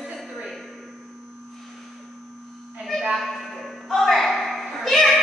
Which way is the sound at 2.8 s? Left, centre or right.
Centre.